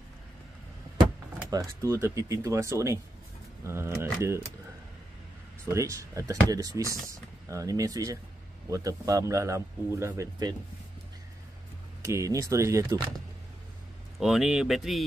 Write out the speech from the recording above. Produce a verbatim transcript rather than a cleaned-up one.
Lepas tu tepi pintu masuk ni, uh, ada storage. Atas dia ada switch. Uh, ni main switch lah. Water pump lah, lampu lah, vent fan. Okey, ni storage dia tu. Oh, ni bateri.